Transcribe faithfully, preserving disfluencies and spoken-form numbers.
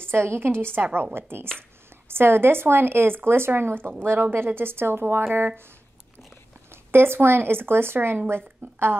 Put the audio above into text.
So you can do several with these. So this one is glycerin with a little bit of distilled water. This one is glycerin with uh,